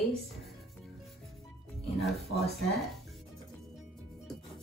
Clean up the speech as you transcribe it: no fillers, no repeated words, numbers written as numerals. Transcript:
In our faucet.